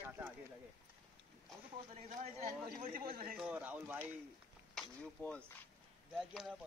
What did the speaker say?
तो राहुल भाई new pose.